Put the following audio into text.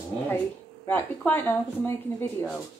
Okay, right, be quiet now because I'm making a video.